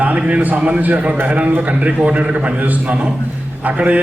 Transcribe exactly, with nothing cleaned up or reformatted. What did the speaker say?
దానికి నేను సంబంధించి అక్కడ బహ్రెయిన్లో కంట్రీ కోఆర్డినేటర్గా పనిచేస్తున్నాను. అక్కడ.